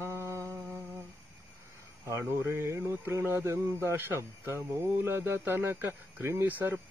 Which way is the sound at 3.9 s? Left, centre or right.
Right.